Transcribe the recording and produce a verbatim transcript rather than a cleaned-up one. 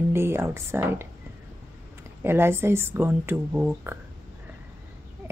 Windy outside. Eliza is gone to work.